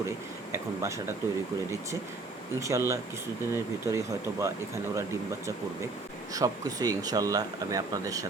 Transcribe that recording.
করে এখন বাসাটা তৈরি করে দিচ্ছে। ইনশাল্লাহ কিছুদিনের ভিতরেই হয়তো বা এখানে ওরা ডিম বাচ্চা করবে। সব কিছু ইনশাল্লাহ আমি আপনাদের সাথে।